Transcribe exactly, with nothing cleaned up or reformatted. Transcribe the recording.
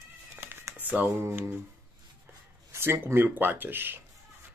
São cinco mil kwachas.